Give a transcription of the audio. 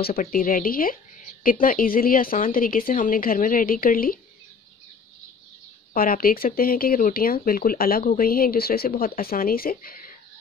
पट्टी रेडी है। कितना इजीली आसान तरीके से हमने घर में रेडी कर ली और आप देख सकते हैं कि रोटियां बिल्कुल अलग हो गई हैं एक दूसरे से बहुत आसानी से।